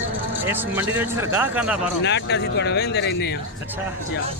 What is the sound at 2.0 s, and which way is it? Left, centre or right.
Speech, left.